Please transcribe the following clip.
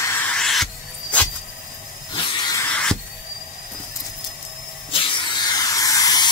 (no speech)